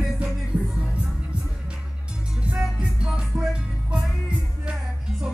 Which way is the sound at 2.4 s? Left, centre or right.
Centre.